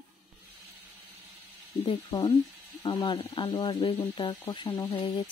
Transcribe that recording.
দেখুন আমার আলু আর বেগুনটা কষানো হয়ে গেছে।